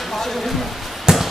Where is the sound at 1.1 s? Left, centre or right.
Right.